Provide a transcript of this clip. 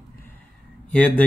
ये।